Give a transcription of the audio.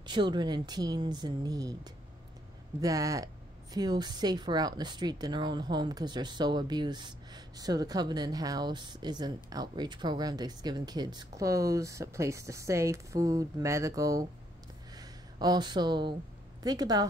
Children and teens in need that feel safer out in the street than their own home because they're so abused. So the Covenant House is an outreach program that's giving kids clothes, a place to stay, food, medical. Also, think about